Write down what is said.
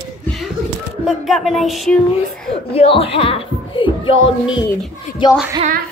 Look, got my nice shoes. Y'all have.